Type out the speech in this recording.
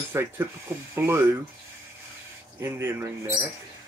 It's a typical blue Indian ringneck.